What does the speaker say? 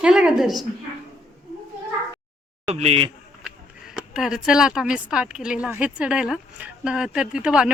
केलं का दर्शन? तर चला, आता आम्ही स्टार्ट केलेलं आहे चढायला. तर तिथं.